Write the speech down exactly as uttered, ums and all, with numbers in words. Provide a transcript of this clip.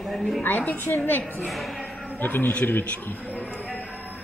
А это червяки. Это не червячки.